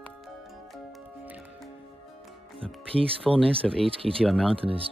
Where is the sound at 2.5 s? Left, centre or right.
Centre.